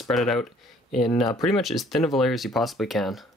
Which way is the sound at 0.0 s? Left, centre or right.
Centre.